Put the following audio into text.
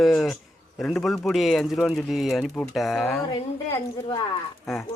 ரெண்டு பல் பொடி 5 ரூபான்னு சொல்லி அனுப்பி விட்ட. ரெண்டு 5 ரூபா. ஆ.